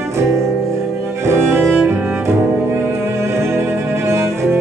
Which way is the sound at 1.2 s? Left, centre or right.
Right.